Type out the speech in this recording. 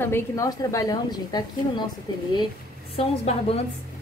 Também que nós trabalhamos, gente, aqui no nosso ateliê, são os barbantes.